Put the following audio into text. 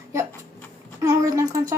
Я, может, на конца.